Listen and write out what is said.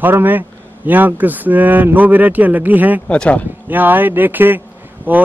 Farm है, यहाँ 9 वेराइटियाँ लगी हैं। अच्छा। यहाँ आए देखे और।